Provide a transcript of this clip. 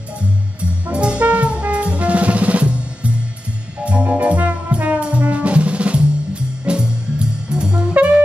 (no speech)